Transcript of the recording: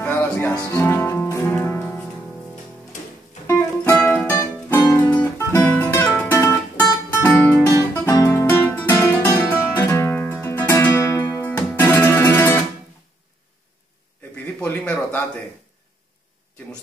Κιθάρας, γεια σας. Επειδή πολλοί με ρωτάτε και μου